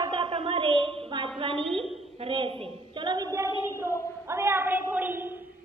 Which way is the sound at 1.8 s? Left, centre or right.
Centre.